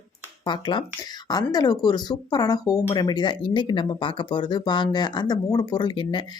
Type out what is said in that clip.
பார்க்கலாம். அந்த அளவுக்கு ஒரு சூப்பரான ஹோம் ரெமெடி தான் இன்றைக்கி நம்ம பார்க்க போகிறது. வாங்க, அந்த 3 பொருள் என்ன,